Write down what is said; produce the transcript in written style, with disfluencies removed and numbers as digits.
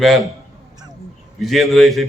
Man. Vijayendra is a